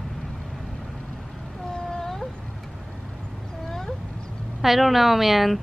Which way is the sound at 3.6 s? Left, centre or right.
Centre.